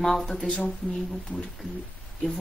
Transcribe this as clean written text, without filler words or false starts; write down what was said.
Malta, estejam comigo porque eu vou.